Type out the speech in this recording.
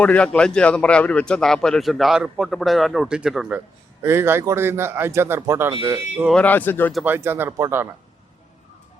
കോടി രൂപ ക്ലെയിം ചെയ്യാന്ന് പറയാം. അവർ വെച്ച 40 ലക്ഷം രൂപ. ആ റിപ്പോർട്ട് ഇവിടെ വേണ്ടി ഒട്ടിച്ചിട്ടുണ്ട്. ഈ ഹൈക്കോടതിയിൽ നിന്ന് അയച്ചു തന്ന റിപ്പോർട്ടാണിത്. ഒരാഴ്ച ചോദിച്ചപ്പോൾ അയച്ചു തന്ന റിപ്പോർട്ടാണ്.